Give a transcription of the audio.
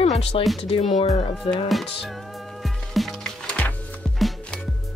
Very much like to do more of that.